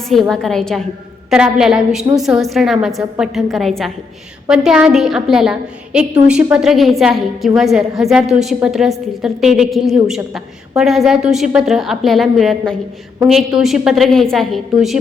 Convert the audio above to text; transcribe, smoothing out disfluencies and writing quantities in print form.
सेवा करायची आहे. तर आपल्याला विष्णू सहस्रनामाचं पठण करायचं आहे. पण त्याआधी आपल्याला एक तुळशीपत्र घ्यायचं आहे किंवा जर 1000 तुळशीपत्र असतील तर ते देखील घेऊ शकता. पण 1000 तुळशीपत्र आपल्याला मिळत नाही, मग एक तुळशीपत्र घ्यायचं आहे. तुळशी.